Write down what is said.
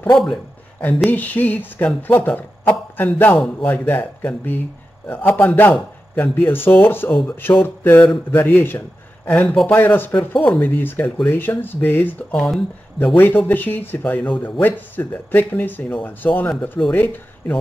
Problem. And these sheets can flutter up and down like that, can be up and down, can be a source of short-term variation. And Papyrus performed these calculations based on the weight of the sheets. If I know the width, the thickness, and so on, and the flow rate,